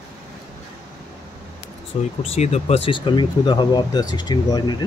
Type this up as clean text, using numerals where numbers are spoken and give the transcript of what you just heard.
So you could see the pus is coming through the hub of the 16 gauge needle.